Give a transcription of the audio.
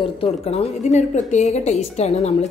ചേർത്ത് കൊടുക്കണം. ഇതിനൊരു പ്രത്യേക ടേസ്റ്റാണ് നമ്മൾ.